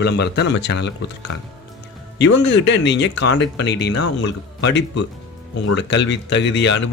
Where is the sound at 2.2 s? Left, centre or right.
Left.